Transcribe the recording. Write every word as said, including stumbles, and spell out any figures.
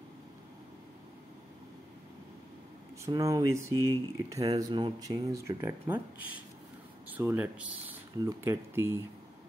So now we see it has not changed that much. So let's look at the